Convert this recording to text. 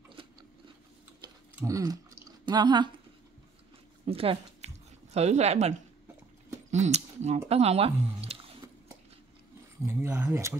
Ừ. Ngon ha. Ok. Thử lại mình. Ừ, ngon, rất ngon quá. Ừ. Những ra thấy đẹp quá.